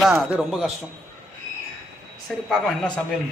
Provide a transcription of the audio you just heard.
அது ரொம்ப கஷ்டம். சரி பார்க்கலாம் என்ன சமையல்.